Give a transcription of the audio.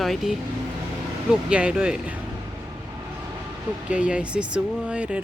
อยดี ลูกใหญ่ด้วย ลูกใหญ่ๆ สวยๆ เลย